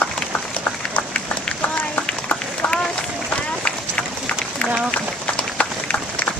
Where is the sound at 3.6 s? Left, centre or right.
Left.